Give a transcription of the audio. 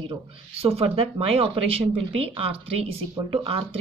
So for that my operation will be R3 is equal to R3.